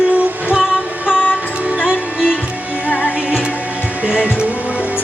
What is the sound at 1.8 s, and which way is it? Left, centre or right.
Music, centre.